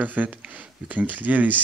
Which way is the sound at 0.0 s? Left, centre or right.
Right.